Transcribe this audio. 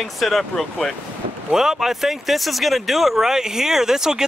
Set up real quick. Well, I think this is gonna do it right here. This will get